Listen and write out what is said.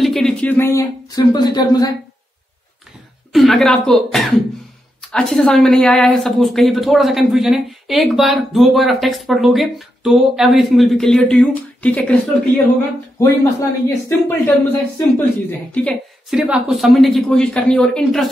Complicated चीज नहीं है, सिंपल सी टर्म्स है। अगर आपको अच्छे से समझ में नहीं आया है, सपोज कहीं पे थोड़ा सा कंफ्यूजन है, एक बार दो बार आप टेक्स्ट पढ़ लोगे तो everything will be clear to you, ठीक है, क्रिस्टल क्लियर होगा, कोई मसला नहीं है। सिंपल टर्म्स है, सिंपल चीजें हैं, ठीक है, सिर्फ आपको समझने की कोशिश करनी है और इंटरेस्ट।